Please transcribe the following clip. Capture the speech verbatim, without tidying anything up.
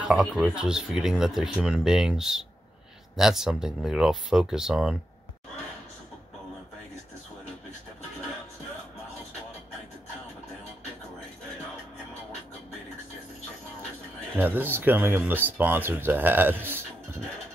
Cockroaches forgetting that they're human beings. That's something we could all focus on. Now, this is coming from the sponsors of ads.